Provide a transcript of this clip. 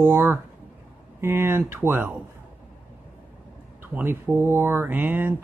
And 12. 24 and